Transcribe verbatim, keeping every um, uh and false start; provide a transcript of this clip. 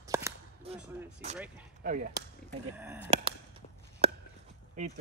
Let me see, right? Oh yeah. Thank you. Eight.